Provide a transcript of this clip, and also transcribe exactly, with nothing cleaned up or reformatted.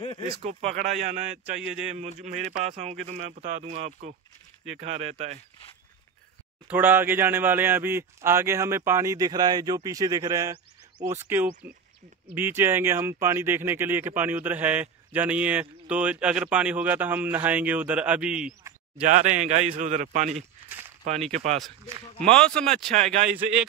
इसको पकड़ा जाना चाहिए। जे मुझ मेरे पास आओगे तो मैं बता दूंगा आपको ये कहाँ रहता है। थोड़ा आगे जाने वाले हैं अभी। आगे हमें पानी दिख रहा है, जो पीछे दिख रहा है उसके बीच आएंगे हम पानी देखने के लिए कि पानी उधर है या नहीं है। तो अगर पानी होगा तो हम नहाएंगे उधर। अभी जा रहे हैं गाइस उधर पानी पानी के पास। मौसम अच्छा है गाइस। एक।